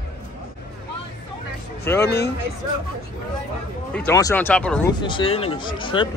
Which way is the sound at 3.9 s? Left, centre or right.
Centre.